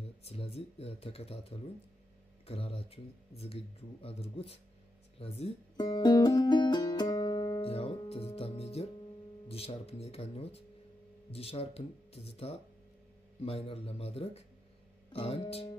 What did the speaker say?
ስለዚህ ተከታተሉኝ፣ ክራራችሁን ዝግጁ አድርጉት። ስለዚህ ያው ትዝታ major G sharp ን የቃኘሁት። G sharp ን ትዝታ minor ለማድረግ አንድ።